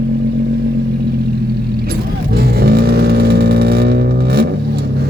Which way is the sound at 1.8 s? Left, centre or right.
Right.